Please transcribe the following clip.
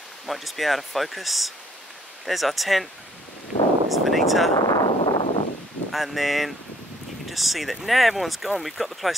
Might just be out of focus. There's our tent. There's Vanita. And then you can just see that now everyone's gone. We've got the place